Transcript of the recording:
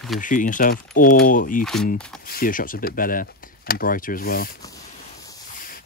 if you're shooting yourself, or you can see your shots a bit better and brighter as well.